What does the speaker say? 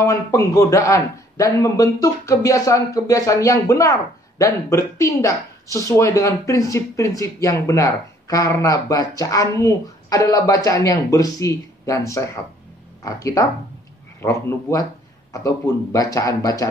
Penggodaan dan membentuk kebiasaan-kebiasaan yang benar dan bertindak sesuai dengan prinsip-prinsip yang benar. Karena bacaanmu adalah bacaan yang bersih dan sehat. Alkitab, roh nubuat, ataupun bacaan-bacaan.